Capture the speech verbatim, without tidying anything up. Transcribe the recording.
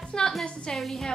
That's not necessarily how